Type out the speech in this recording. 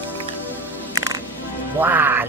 哇！